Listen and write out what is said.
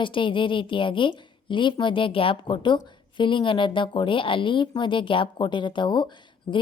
ಅಷ್ಟೇ, ಇದೇ ರೀತಿಯಾಗಿ ಲೀಫ್ ಮಧ್ಯೆ ಗ್ಯಾಪ್ ಕೊಟ್ಟು ಫಿಲ್ಲಿಂಗ್ ಅನ್ನೋದನ್ನ ಕೊಡಿ. ಆ ಲೀಫ್ ಮಧ್ಯೆ ಗ್ಯಾಪ್ ಕೊಟ್ಟಿರೋ ತಾವು.